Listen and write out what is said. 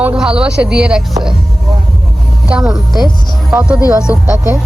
আমাকে ভালোবাসা দিয়ে রাখছে। কেমন টেস্ট? কত দিবা স্যুপটাকে?